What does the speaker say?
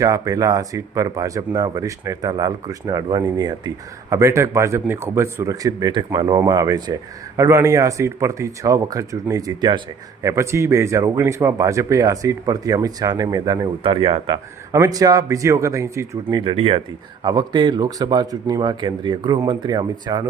શાહ પહેલા આ સીટ પર ભાજપના વરિષ્ઠ નેતા લાલકૃષ્ણ અડવાણીની હતી. આ બેઠક ભાજપની ખૂબ જ સુરક્ષિત બેઠક માનવામાં આવે છે. અડવાણી આ સીટ પરથી છ વખત ચૂંટણી જીત્યા છે. એ પછી 2019માં ભાજપે આ સીટ પરથી અમિત શાહને મેદાને ઉતાર્યા હતા. અમિત શાહ બીજી વખત અહીંથી ચૂંટણી લડી હતી. આ વખતે લોકસભા ચૂંટણીમાં કેન્દ્રીય ગૃહમંત્રી અમિત શાહનો